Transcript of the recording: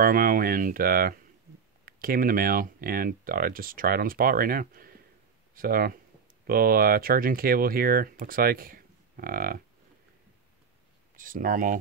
Arrmo, and came in the mail, and thought I'd just try it on the spot right now. So, little charging cable here, looks like. Just normal